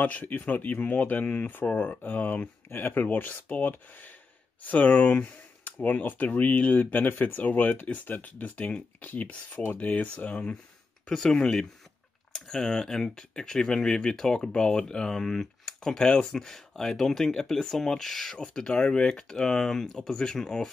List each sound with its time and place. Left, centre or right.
0.0 s speech: left
2.0 s speech: left
5.1 s a sound: left
5.9 s speech: left
11.1 s speech: centre